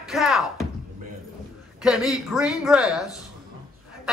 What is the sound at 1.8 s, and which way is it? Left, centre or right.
A man's voice, centre.